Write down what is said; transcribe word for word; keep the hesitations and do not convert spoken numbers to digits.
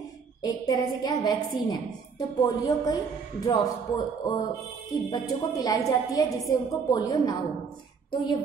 एक तरह से क्या है, वैक्सीन है। तो पोलियो की ड्रॉप्स की बच्चों को पिलाई जाती है जिससे उनको पोलियो ना हो। तो ये।